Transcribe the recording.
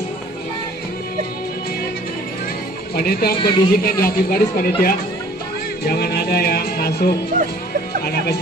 Panitia kondisikan di hakim garis panitia. Jangan ada yang masuk anak kecil.